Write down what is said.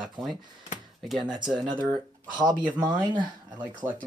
That point. Again, that's another hobby of mine. I like collecting.